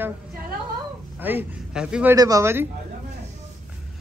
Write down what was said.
चलो। भाई happy birthday बाबा जी।